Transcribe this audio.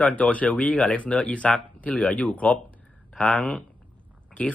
จอนโจเชลวี่กับอเล็กซานเดอร์อีซักที่เหลืออยู่ครบทั้ง คริส